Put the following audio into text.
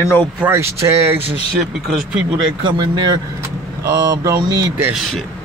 No price tags and shit because people that come in there don't need that shit.